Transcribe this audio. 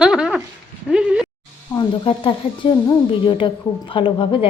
অন্ধকার থাকার জন্য ভিডিওটা খুব ভালোভাবে।